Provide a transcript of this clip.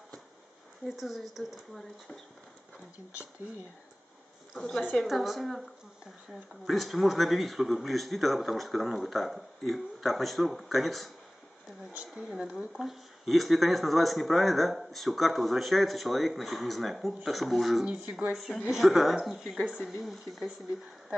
Не ту звезду ты поворачиваешь. 1, 4. Тут на 7 Там было. Семерка была. Там семерка была. В принципе, можно объявить, кто тут ближе сидит, да, потому что когда много. Так, и, так, значит, конец. Давай 4 на двойку. Если конец называется неправильно, да, все, карта возвращается, человек, значит, не знает. Ну, так, чтобы уже... Нифига себе. Да. Нифига себе, нифига себе.